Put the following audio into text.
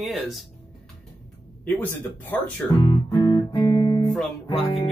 Is, it was a departure from rocking.